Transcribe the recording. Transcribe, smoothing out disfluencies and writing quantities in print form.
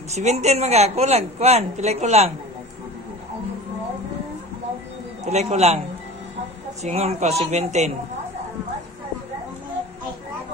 17 mga kulang, kuan, pilay kulang. Pilay kulang. Singon ko 17.